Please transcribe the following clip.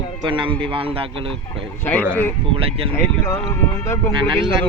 உப்பை நம்பி வாழ்ந்தாக்கள் உப்பு விளைச்சல். நான் நல்லா.